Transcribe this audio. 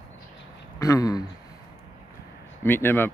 Meeting him up.